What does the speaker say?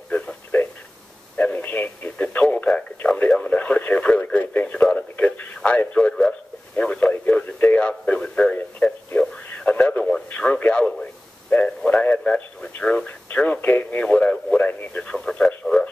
Business today. I mean, the total package. I'm gonna say really great things about him because I enjoyed wrestling. It was like, it was a day off, but it was a very intense deal. Another one, Drew Galloway. And when I had matches with Drew, Drew gave me what I needed from professional wrestling.